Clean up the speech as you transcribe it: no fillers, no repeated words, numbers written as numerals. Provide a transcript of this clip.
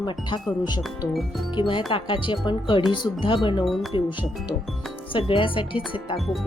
मठ्ठा करू शकतो किंवा या ताकाची आपण कढीसुद्धा बनवून पिऊ शकतो. सगळ्यासाठीच हे ताक.